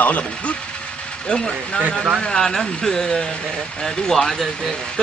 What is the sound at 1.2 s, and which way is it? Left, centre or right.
Speech, left.